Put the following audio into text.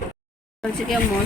হচ্ছে গিয়ে।